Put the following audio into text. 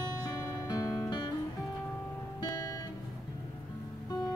(no speech)